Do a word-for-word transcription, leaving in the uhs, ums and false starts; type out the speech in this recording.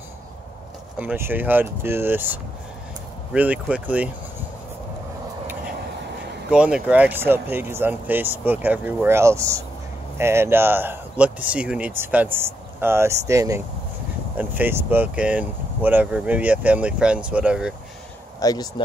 I'm gonna show you how to do this really quickly. Go on the garage sale pages on Facebook, everywhere else, and uh, look to see who needs fence uh, staining on Facebook and whatever. Maybe you have family, friends, whatever. I just